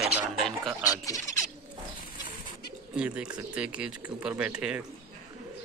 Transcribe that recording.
पहला अंडा इनका आ गया। ये देख सकते हैं केज के ऊपर बैठे हैं।